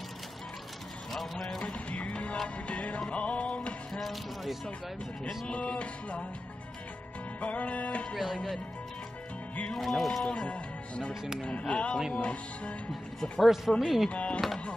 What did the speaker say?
Somewhere with you like we did on the town. Oh, it's so good. It tastes smoky. It's really good. I know it's good. I've never seen anyone eat it plain though. It's a first for me.